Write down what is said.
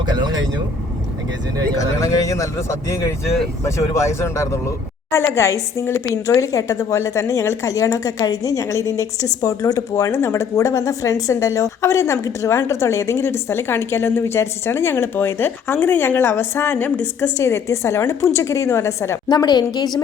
കല്യാണം കഴിഞ്ഞു, എൻഗേജ്മെന്റ് കഴിഞ്ഞു. കല്യാണം കഴിഞ്ഞ് നല്ലൊരു സദ്യയും കഴിച്ച്, പക്ഷെ ഒരു പായസം ഉണ്ടായിരുന്നുള്ളൂ. ഹലോ ഗൈസ്, നിങ്ങളിപ്പോൾ ഇൻട്രോയിൽ കേട്ടതുപോലെ തന്നെ ഞങ്ങൾ കല്യാണമൊക്കെ കഴിഞ്ഞ് ഞങ്ങൾ ഇനി നെക്സ്റ്റ് സ്പോട്ടിലോട്ട് പോവാണ്. നമ്മുടെ കൂടെ വന്ന ഫ്രണ്ട്സ് ഉണ്ടല്ലോ, അവരെ നമുക്ക് ട്രിവാൻഡ്രത്തുള്ള ഏതെങ്കിലും ഒരു സ്ഥലം കാണിക്കാമല്ലോ എന്ന് വിചാരിച്ചിട്ടാണ് ഞങ്ങൾ പോയത്. അങ്ങനെ ഞങ്ങൾ അവസാനം ഡിസ്കസ് ചെയ്തെത്തിയ സ്ഥലമാണ് പുഞ്ചക്കരി എന്ന് പറഞ്ഞ സ്ഥലം. നമ്മുടെ എൻഗേജ്മെന്റ്.